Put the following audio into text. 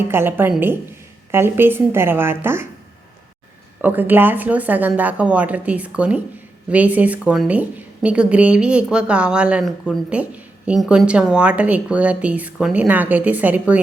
కలపండి. కలిపేసిన తర్వాత ఒక గ్లాస్లో సగం దాకా వాటర్ తీసుకొని వేసేసుకోండి. మీకు గ్రేవీ ఎక్కువ కావాలనుకుంటే ఇంకొంచెం వాటర్ ఎక్కువగా తీసుకోండి. నాకైతే సరిపోయింది.